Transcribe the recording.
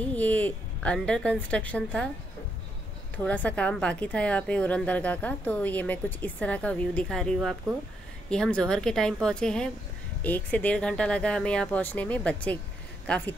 ये under construction था, थोड़ा सा काम बाकी था यहाँ पे उरण दरगाह का। तो ये मैं कुछ इस तरह का व्यू दिखा रही हूँ आपको। ये हम ज़ोहर के टाइम पहुँचे हैं, 1 से 1.5 घंटा लगा हमें यहाँ पहुँचने में। बच्चे काफ़ी।